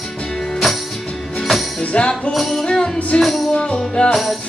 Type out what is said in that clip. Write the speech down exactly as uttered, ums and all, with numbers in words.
As I pulled into old Dodge.